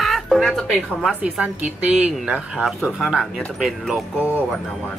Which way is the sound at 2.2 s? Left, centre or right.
Centre.